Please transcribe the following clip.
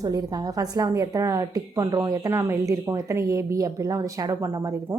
சொல்லியிருக்காங்க. ஃபஸ்ட்லாம் வந்து எத்தனை டிக் பண்ணுறோம், எத்தனை நம்ம எழுதியிருக்கோம், எத்தனை ஏபி அப்படிலாம் வந்து ஷேடோ பண்ணுற மாதிரி இருக்கும்.